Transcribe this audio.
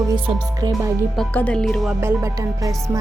ಹೋಗಿ ಸಬ್ಸ್ಕ್ರೈಬ್ ಆಗಿ ಪಕ್ಕದಲ್ಲಿರುವ bell button press ಮಾಡಿ.